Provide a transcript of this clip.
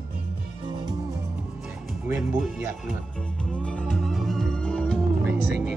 Nguyên bụi Nhật luôn. Vệ sinh.